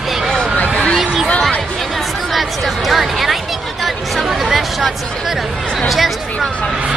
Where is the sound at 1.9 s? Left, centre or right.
Centre.